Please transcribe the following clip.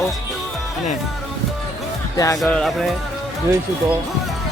અને ત્યાં આગળ આપણે જોઈશું તો.